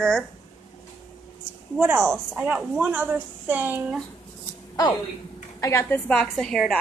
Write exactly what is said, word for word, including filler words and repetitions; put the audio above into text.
What else? I got one other thing. Oh, I got this box of hair dye.